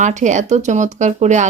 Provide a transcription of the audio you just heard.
মাঠে এত চমৎকার করে।